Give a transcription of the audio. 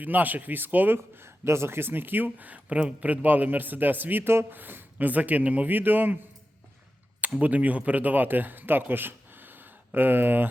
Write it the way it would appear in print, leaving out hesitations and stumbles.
Наших військових, для захисників. Придбали Mercedes Vito. Закинемо відео. Будемо його передавати також.